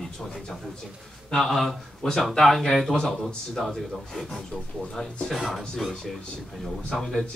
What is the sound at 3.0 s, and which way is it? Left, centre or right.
A man's voice, centre.